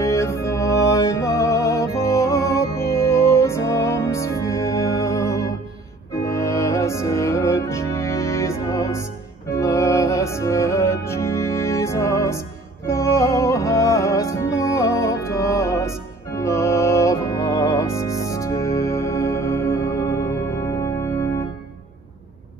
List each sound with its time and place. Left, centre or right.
0.0 s music: centre